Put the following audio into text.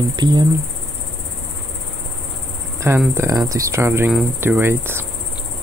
PM, and the discharging rate.